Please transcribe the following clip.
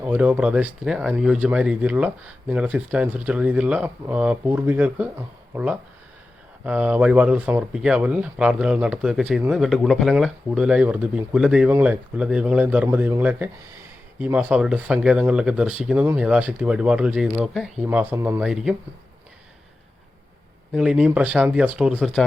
ഓരോ പ്രദേശത്തിന് അനുയോജ്യമായ രീതിയിലുള്ള നിങ്ങളുടെ സിസ്റ്റം അനുസരിച്ചുള്ള രീതിയിലുള്ള പൂർവികർക്ക് ഉള്ള വഴിപാടുകൾ സമർപ്പിക്കുക, അതുപോലെ പ്രാർത്ഥനകൾ നടത്തുകയൊക്കെ ചെയ്യുന്നത് ഇവരുടെ ഗുണഫലങ്ങളെ കൂടുതലായി വർദ്ധിപ്പിക്കും. കുലദൈവങ്ങളെയും ധർമ്മദൈവങ്ങളെയൊക്കെ ഈ മാസം അവരുടെ സങ്കേതങ്ങളിലൊക്കെ ദർശിക്കുന്നതും യഥാശക്തി വഴിപാടുകൾ ചെയ്യുന്നതൊക്കെ ഈ മാസം നന്നായിരിക്കും. നിങ്ങൾ ഇനിയും പ്രശാന്തി അസ്ട്രോ റിസർച്ച്.